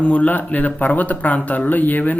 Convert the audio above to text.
లేదా పర్వత ప్రాంతాలలో ఏవైనా.